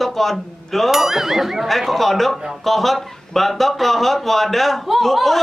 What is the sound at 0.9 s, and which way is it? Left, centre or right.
Speech, centre.